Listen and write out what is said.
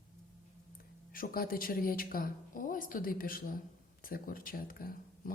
Шукати черв'ячка. Ось туди пішла це курчатка.